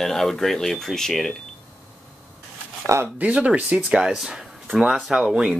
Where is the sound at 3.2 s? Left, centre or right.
Right.